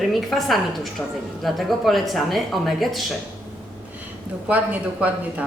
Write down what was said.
Kwasami tłuszczowymi, dlatego polecamy omega-3. Dokładnie, dokładnie tak.